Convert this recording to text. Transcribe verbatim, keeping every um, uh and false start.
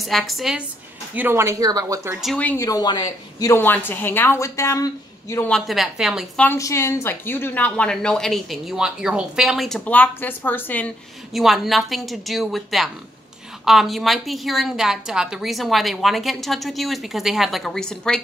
Ex is. You don't want to hear about what they're doing. You don't want to, you don't want to hang out with them. You don't want them at family functions. Like, you do not want to know anything. You want your whole family to block this person. You want nothing to do with them. Um, you might be hearing that uh, the reason why they want to get in touch with you is because they had like a recent breakup.